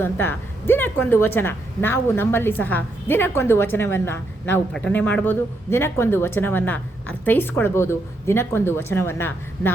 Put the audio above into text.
ಅಂತ ದಿನಕ್ಕೊಂದು ವಚನ ನಾವು ನಮ್ಮಲ್ಲಿ ಸಹ ದಿನಕ್ಕೊಂದು ವಚನವನ್ನು ನಾವು ಪಠನೆ ಮಾಡ್ಬೋದು, ದಿನಕ್ಕೊಂದು ವಚನವನ್ನು ಅರ್ಥೈಸ್ಕೊಳ್ಬೋದು, ದಿನಕ್ಕೊಂದು ವಚನವನ್ನು.